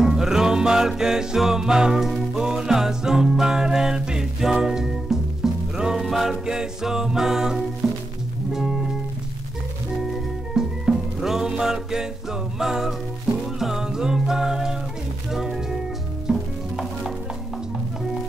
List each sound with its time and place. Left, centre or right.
0.0 s music: centre
10.0 s music: centre
16.3 s stir: centre